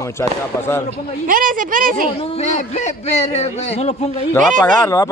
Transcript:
Muchacho, va a pasar. Espérese, espérese. No, no, no, no. No lo ponga ahí. Lo va a pagar, lo va a